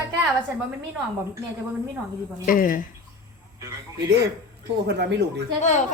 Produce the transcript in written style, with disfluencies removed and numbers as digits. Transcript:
กล้าว่าฉันบ่มันมีน้องบ่แม่จะบ่มันมีน้องอีหลีบ่แม่ เออ นี่ดิผู้เพิ่นว่ามีลูกดิ เออ